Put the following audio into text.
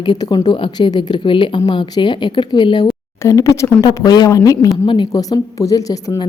పరిగెత్తుకుంటూ అక్షయ్ దగ్గరికి వెళ్ళి, అమ్మ అక్షయ ఎక్కడికి వెళ్ళావు, కనిపించకుండా పోయావని మీ అమ్మ నీకోసం పూజలు చేస్తుందని.